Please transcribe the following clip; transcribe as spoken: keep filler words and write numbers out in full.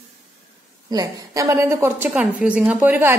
അല്ലേ? ഞാൻ പറയുന്നത് കുറച്ച് കൺഫ്യൂസിങ്. അപ്പൊ ഒരു കാര്യം.